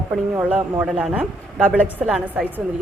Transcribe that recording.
Opening ഉള്ള മോഡലാണ്. XXL ആണ് സൈസ് വന്നിരിക്കുന്നത്.